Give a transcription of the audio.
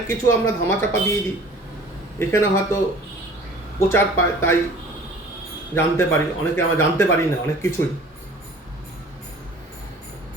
কিছু আমরা ধামাচাপা দিয়ে দিই, এখানে হয়তো প্রচার পায় তাই জানতে পারি, অনেকে আমরা জানতে পারি না অনেক কিছুই।